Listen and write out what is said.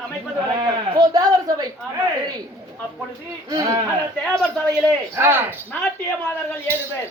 அமைப்பது வழக்கம். ஓ, தேவர் சபை. சரி. அப்பொழுது அந்த தேவர் சபையிலே நாட்டிய மாதர்கள் 7 பேர்.